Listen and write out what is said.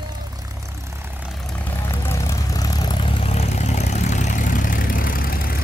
(no speech)